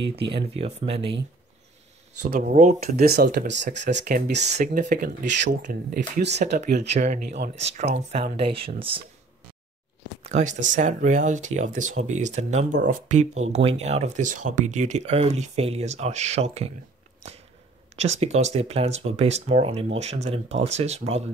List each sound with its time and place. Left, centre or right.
0.3 s speech: right
2.2 s speech: right
4.6 s speech: right
10.2 s speech: right
18.2 s speech: right